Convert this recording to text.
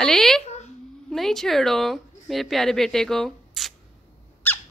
अली नहीं छेड़ो मेरे प्यारे बेटे को।